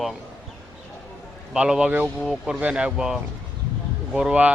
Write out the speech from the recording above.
ভালোভাবে উপভোগ করবেন এবং ঘরোয়া।